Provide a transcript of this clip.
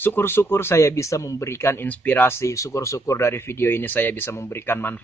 Syukur-syukur saya bisa memberikan inspirasi, syukur-syukur dari video ini saya bisa memberikan manfaat.